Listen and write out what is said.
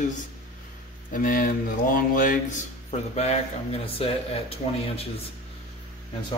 And then the long legs for the back, I'm going to set at 20 inches. And so